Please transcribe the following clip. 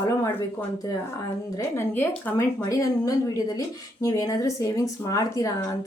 Follow ಮಾಡಬೇಕು ಅಂತ ಅಂದರೆ ನನಗೆ ಕಮೆಂಟ್ ಮಾಡಿ. ನಾನು ಇನ್ನೊಂದು ವೀಡಿಯೋದಲ್ಲಿ ನೀವೇನಾದರೂ ಸೇವಿಂಗ್ಸ್ ಮಾಡ್ತೀರಾ ಅಂತ.